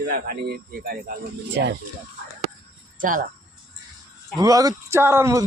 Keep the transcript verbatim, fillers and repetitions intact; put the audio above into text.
खाने एक कार्यकाल में मिल जाए। चलो। बुआ को चार।